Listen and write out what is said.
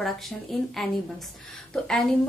Reproduction in animals. तो animal